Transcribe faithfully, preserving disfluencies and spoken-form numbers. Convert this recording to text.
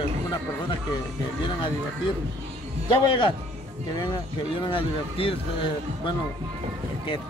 Unas personas que, que vienen a divertir. Ya voy a llegar. Que vienen, que vienen a divertirse, bueno, que